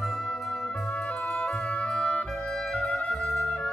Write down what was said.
(no speech)